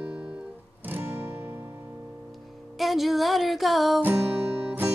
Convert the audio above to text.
And you let her go.